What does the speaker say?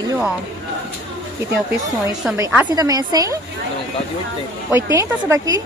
Ó. Que tem opções também. Assim também é 100? Não, tá de 80. 80 essa daqui?